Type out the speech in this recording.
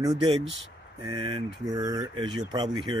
New digs, and we're, as you'll probably hear,